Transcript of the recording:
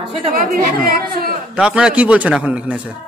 তা আপনারা কি বলছেন এখন এখানে এসে?